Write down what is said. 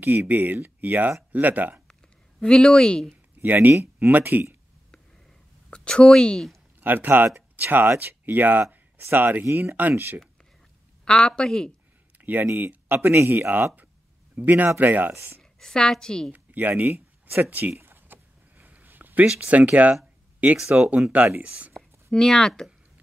की बेल या लता। विलोई यानी मथी। छोई अर्थात छाछ या सारहीन अंश। आपही यानी अपने ही आप, बिना प्रयास। साची यानी सच्ची। पृष्ठ संख्या 139। न्यात।